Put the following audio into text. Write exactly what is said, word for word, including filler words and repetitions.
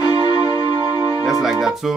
Just like that. So.